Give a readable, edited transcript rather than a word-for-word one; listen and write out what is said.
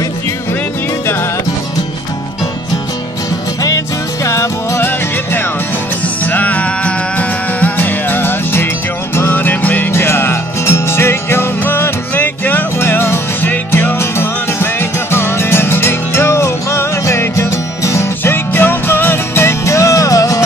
With you when you die. Hand to the sky, boy, get down inside. Shake your money maker. Shake your money maker, well, shake your money maker, honey. Shake your money maker. Shake your money maker.